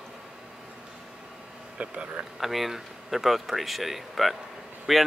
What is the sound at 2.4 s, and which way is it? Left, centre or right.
Speech, centre.